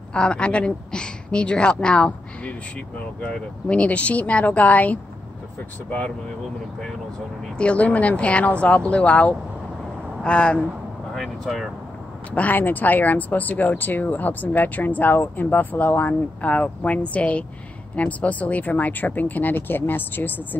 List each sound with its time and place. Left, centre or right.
0.1 s a woman's voice: centre
7.5 s speech: left
11.1 s speech: centre
12.3 s speech: left